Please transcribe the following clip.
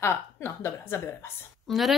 A, no dobra, zabiorę Was.